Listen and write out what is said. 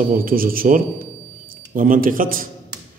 فولت توجد شورت، ومنطقة.